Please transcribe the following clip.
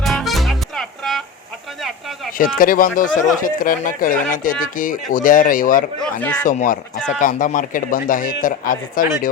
18, 18, 18, 18. शेतकरी बांधव, सर्व शेतकऱ्यांना कळविण्यात येते की उद्या रविवार आणि सोमवार असा कांदा मार्केट बंद आहे. तर आजचा व्हिडिओ.